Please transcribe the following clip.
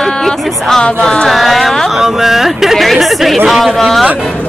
This is Alma. Hi, I'm Alma. Very sweet Alma.